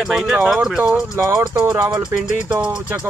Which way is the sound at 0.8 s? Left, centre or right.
Right.